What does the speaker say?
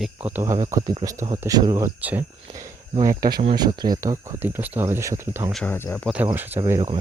কতভাবে ক্ষতিগ্রস্ত হতে শুরু হচ্ছে এবং একটা সময় শত্রু এত ক্ষতিগ্রস্ত হবে যে শত্রু ধ্বংস হয়ে যাবে, পথে বসে যাবে, এরকম।